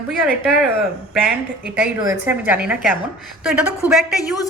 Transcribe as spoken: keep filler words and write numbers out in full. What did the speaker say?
আর এটার ব্র্যান্ড এটাই রয়েছে, আমি জানি না কেমন। তো এটা তো খুব একটা ইউজ।